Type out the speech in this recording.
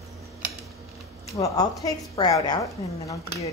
Well, I'll take Sprout out and then I'll give you a